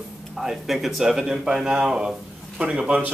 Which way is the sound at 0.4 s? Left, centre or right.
Centre.